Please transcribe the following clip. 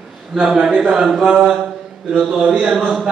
Una plaqueta a la entrada, pero todavía no está.